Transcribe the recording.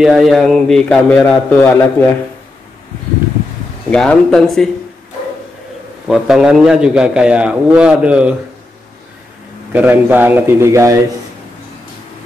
Dia yang di kamera tuh anaknya. Ganteng sih. Potongannya juga kayak waduh. Keren banget ini guys.